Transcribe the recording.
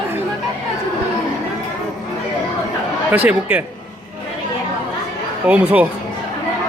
다시 해볼게. 어, 무서워.